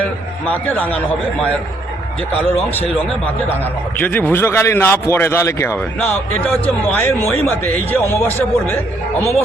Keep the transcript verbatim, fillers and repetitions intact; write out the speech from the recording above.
মাকে রাঙানো হবে, মায়ের যে কালো রং সেই রঙে মাকে রাঙানো হবে। যদি ভুসোকালি না পড়ে তাহলে কি হবে? না, এটা হচ্ছে মায়ের মহিমাতে এই যে অমাবস্যা পড়বে, অমাবস্যা।